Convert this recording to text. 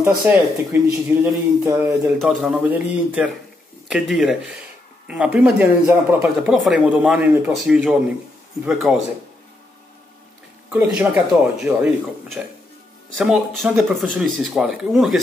97, 15 tiri dell'Inter, del Tottenham 9 dell'Inter. Che dire? Ma prima di analizzare un po' la partita, però faremo domani nei prossimi giorni due cose. Quello che ci è mancato oggi, allora io dico, cioè, ci sono dei professionisti in squadra, uno che